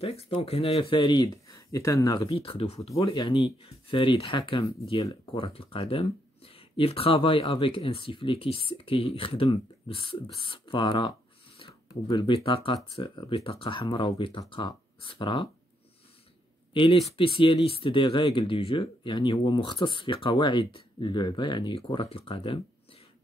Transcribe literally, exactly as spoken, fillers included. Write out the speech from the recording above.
Texte. Donc هنايا فريد est un arbitre de football، يعني فريد حكم ديال كرة القدم. Il travaille avec un sifflet، كيخدم بالصفارة وبالبطاقات، بطاقة حمراء وبطاقة صفراء. Il est spécialiste des règles du jeu، يعني هو مختص في قواعد اللعبة، يعني كرة القدم.